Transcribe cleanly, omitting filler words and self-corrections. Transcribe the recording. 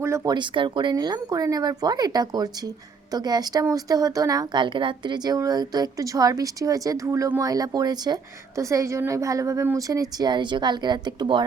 পরিষ্কার করে নিলাম, করে নেবার পর এটা করছি। তো গ্যাসটা মুছতে হতো না, কালকে রাত্রিরে যেহেতু একটু ঝড় বৃষ্টি হয়েছে, ধুলো ময়লা পড়েছে, তো সেই জন্যই ভালোভাবে মুছে নিচ্ছি। আর এই যে কালকে রাতে একটু বড়া।